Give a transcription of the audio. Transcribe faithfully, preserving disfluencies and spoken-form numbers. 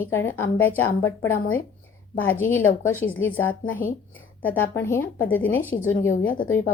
कारण आंब्याच्या आंबटपणामुळे भाजी ही लवकर शिजली जात नाही. तर आता आपण हे पद्धतीने शिजवून घेऊया. तर तुम्ही.